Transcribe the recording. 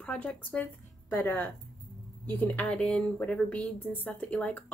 projects with, but you can add in whatever beads and stuff that you like.